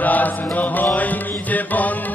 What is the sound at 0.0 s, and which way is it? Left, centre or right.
Mantra, left.